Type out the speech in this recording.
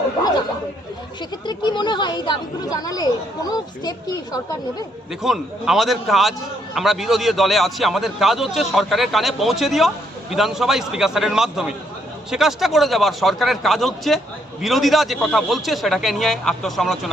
জানাবেন। সেক্ষেত্রে কি মনে হয়, এই দাবিগুলো জানালে কোনো স্টেপ কি সরকার নেবে? দেখুন, আমাদের কাজ, আমরা বিরোধী দলে আছি, আমাদের কাজ হচ্ছে সরকারের কানে পৌঁছে দিও বিধানসভায় স্পিকার স্যারের মাধ্যমে, সে কাজটা করে যাবার। সরকারের কাজ হচ্ছে বিরোধীরা যে কথা বলছে সেটাকে নিয়ে আত্মসমালোচনা।